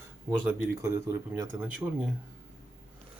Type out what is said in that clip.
Можна білі клавіатури поміняти на чорні.